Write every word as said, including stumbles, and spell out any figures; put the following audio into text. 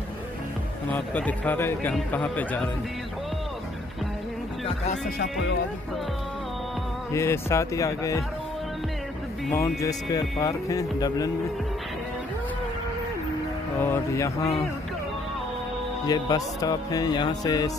हम आपको दिखा रहे हैं कि हम कहाँ पे जा रहे हैं। ये साथ ही आगे mount जो स्क्वायर पार्क है डबलिन में, और यहाँ ये बस स्टॉप है। यहाँ से।